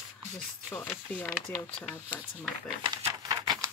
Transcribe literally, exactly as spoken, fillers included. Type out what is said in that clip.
I just thought it'd be ideal to add that to my book.